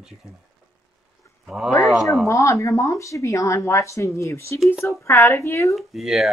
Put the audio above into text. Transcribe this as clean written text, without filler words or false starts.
You can. Where's your mom? Your mom should be on watching you. She'd be so proud of you. Yeah.